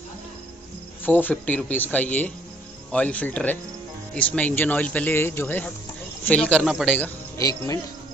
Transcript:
450 rupees का ये oil filter है। इसमें इंजन ऑयल पहले जो है फिल करना पड़ेगा। एक मिनट।